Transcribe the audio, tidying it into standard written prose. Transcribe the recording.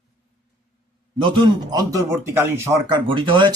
নতুন অন্তর্বর্তীকালীন সরকার গঠিত হয়েছে।